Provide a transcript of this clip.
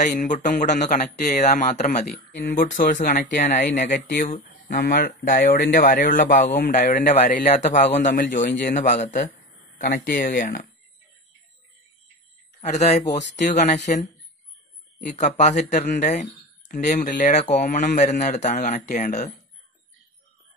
ഇൻപുട്ടും കൂടെ ഒന്ന് കണക്ട് ചെയ്താൽ മാത്രം മതി. Input source connect ചെയ്യാനായി നെഗറ്റീവ് നമ്മൾ ഡയോഡിന്റെ വരയുള്ള ഭാഗവും ഡയോഡിന്റെ വരയില്ലാത്ത ഭാഗവും തമ്മിൽ ജോയിൻ ചെയ്യുന്ന ഭാഗത്ത് കണക്ട് ചെയ്യുകയാണ്. അടുത്തതായി പോസിറ്റീവ് കണക്ഷൻ ഈ കപ്പാസിറ്ററിന്റെയും റിലേയുടെ കോമണും വരുന്നിടത്താണ് കണക്ട് ചെയ്യേണ്ടത്.